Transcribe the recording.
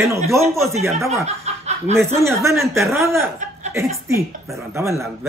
Lleno de hongos y andaba mis uñas bien enterradas. Pero andaba en la